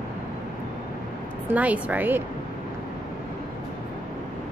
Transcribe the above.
It's nice, right?